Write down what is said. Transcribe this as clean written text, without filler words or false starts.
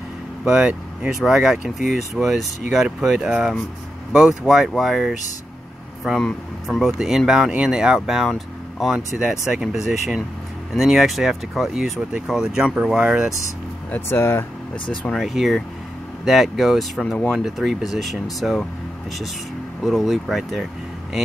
But here's where I got confused, was you got to put both white wires from both the inbound and the outbound onto that second position, and then you actually have to use what they call the jumper wire. That's this one right here. That goes from the 1 to 3 position, so it's just a little loop right there.